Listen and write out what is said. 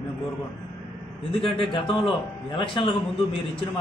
మేము కోరుకుంటున్నాం. ఎందుకంటే గతంలో ఎలక్షన్లకు ముందు మీరు ఇచ్చిన